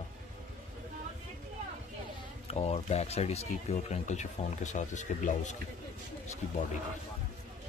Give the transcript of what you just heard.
और back side इसकी pure crinkle chiffon के साथ इसके ब्लाउज़ की, इसकी बॉडी की।